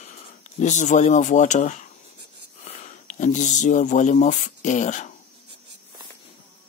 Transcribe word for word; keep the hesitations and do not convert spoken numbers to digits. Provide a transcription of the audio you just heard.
This is volume of water and this is your volume of air.